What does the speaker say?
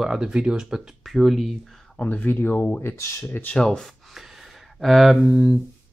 Other videos, but purely on the video itself.